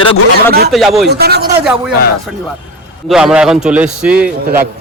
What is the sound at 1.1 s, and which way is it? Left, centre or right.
Speech, right.